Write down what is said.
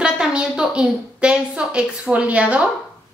Tratamiento intenso exfoliador.